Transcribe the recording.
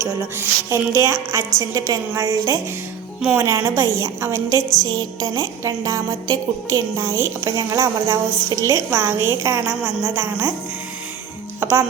എന്റെ അച്ഛന്റെ പെങ്ങളുടെ മോനാണ് ബയ്യ. അവന്റെ ചേട്ടന് രണ്ടാമത്തെ കുട്ടി ഉണ്ടായി. അപ്പോൾ ഞങ്ങൾ അമൃത ഹോസ്പിറ്റലിൽ വാവയെ കാണാൻ വന്നതാണ്. അപ്പോൾ.